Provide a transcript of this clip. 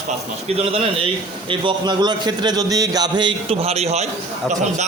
5 মাস। কি জন্য জানেন? এই এই বকনাগুলোর ক্ষেত্রে যদি গাভে একটু ভারী হয় তখন।